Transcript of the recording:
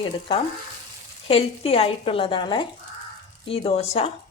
എടുക്കാം. ഹെൽത്തി ആയിട്ടുള്ളതാണ് ഈ ദോശ.